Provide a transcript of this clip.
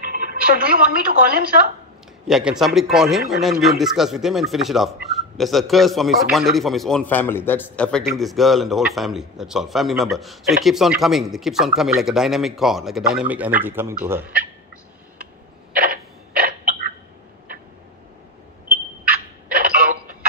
So do you want me to call him, sir? Yeah, can somebody call him and then we'll discuss with him and finish it off. There's a curse from his one lady from his own family that's affecting this girl and the whole family. That's all. Family member. So it keeps on coming. It keeps on coming like a dynamic cord, like a dynamic energy coming to her. Hello.